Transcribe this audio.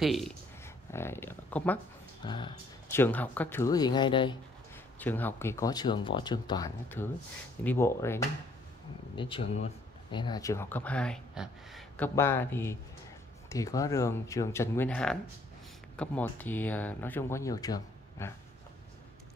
Thị Co.opmart, trường học các thứ thì ngay đây. Trường học thì có trường Võ Trường Toản các thứ, thì đi bộ đến đến trường luôn. Đây là trường học cấp 2. Cấp 3 thì có trường Trần Nguyên Hãn. Cấp 1 thì nói chung có nhiều trường.